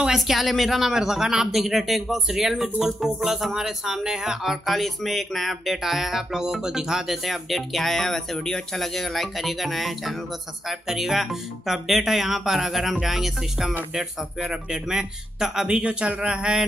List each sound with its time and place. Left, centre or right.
0.0 s speech: centre